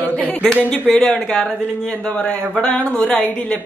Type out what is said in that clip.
എനിക്ക് പേടിയാണ്, കാരണം ഇതിൽ ഇനി എന്താ പറയാ എവിടെയാണെന്ന് ഒരു ഐഡിയ ഇല്ല.